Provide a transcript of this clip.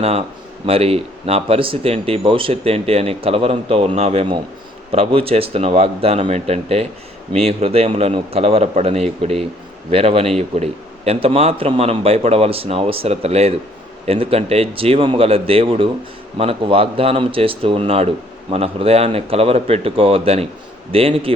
మరి నా పరిస్థితి ఏంటి, భవిష్యత్తు ఏంటి అని కలవరంతో ఉన్నావేమో. ప్రభు చేస్తున్న వాగ్దానం ఏంటంటే, మీ హృదయములను కలవరపడనీయకుడి, వెరవనీయకుడి. ఎంతమాత్రం మనం భయపడవలసిన అవసరత లేదు. ఎందుకంటే జీవము గల దేవుడు మనకు వాగ్దానం చేస్తూ ఉన్నాడు, మన హృదయాన్ని కలవరపెట్టుకోవద్దని. దేనికి?